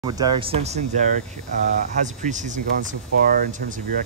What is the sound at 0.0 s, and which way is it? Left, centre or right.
Speech, centre.